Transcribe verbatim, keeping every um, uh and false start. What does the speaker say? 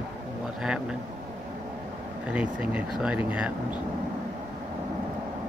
What's happening. If anything exciting happens.